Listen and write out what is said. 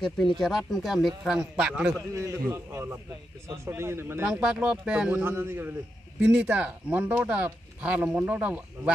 Ke pini ke rat atum ke amek prangpaklo. Prangpaklo pen pini ta mondol ta phalo, mondol ta.